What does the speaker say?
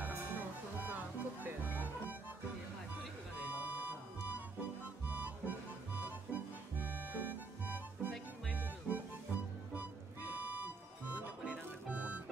でもそのさ、取って。やばい、トリュフがね。最近マイブーム。なんでこれ選んだか。